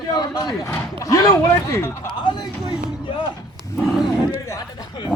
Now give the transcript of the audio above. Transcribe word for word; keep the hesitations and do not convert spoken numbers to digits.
இழு உழைத்து.